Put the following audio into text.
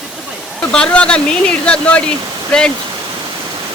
ಬರುವಾಗ ಮೀನು ಹಿಡ್ದದ್ ನೋಡಿ ಫ್ರೆಂಡ್ಸ್.